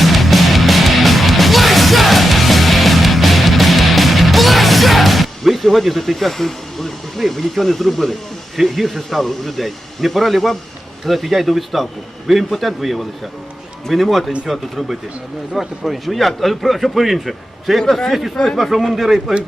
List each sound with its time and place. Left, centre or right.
0.0 s music: centre
7.2 s a man's voice: centre
18.4 s speech: centre
18.9 s a man's voice: centre